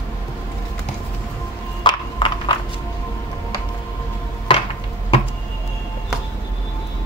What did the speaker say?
(no speech)